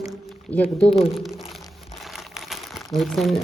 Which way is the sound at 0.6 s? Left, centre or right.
Left.